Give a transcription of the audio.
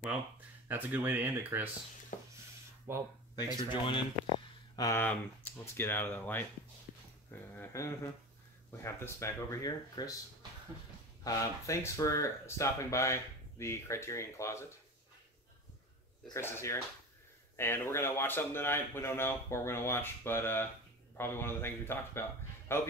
Well, that's a good way to end it, Chris. Well, thanks for joining. Let's get out of that light. We have this back over here, Chris. Thanks for stopping by the Criterion Closet. Chris is here. And we're going to watch something tonight. We don't know what we're going to watch, but probably one of the things we talked about. I hope